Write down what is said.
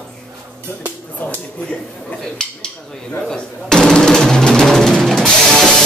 Lucas, oye, Lucas.